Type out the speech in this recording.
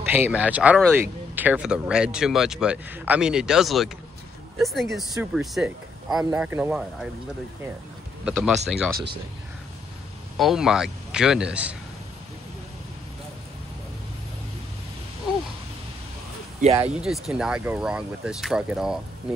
Paint match. I don't really care for the red too much, but I mean, it does look, this thing is super sick. I'm not gonna lie, I literally can't. But the Mustang's also sick. Oh my goodness. Ooh. Yeah, you just cannot go wrong with this truck at all. I mean,